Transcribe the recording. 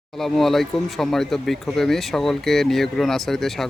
আসসালামু আলাইকুম সম্মানিত বৃক্ষপ্রেমী সকলকে নিয়োগ্র নার্সারিতে স্বাগত।